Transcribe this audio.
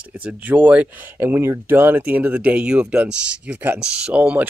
It's a joy, and when you're done at the end of the day, you've gotten so much.